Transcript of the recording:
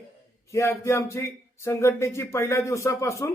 ही अगदी आमची संघटनेची पहिल्या दिवसापासून.